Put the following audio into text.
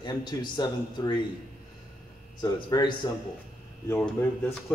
M273. So it's very simple. You'll remove this clip.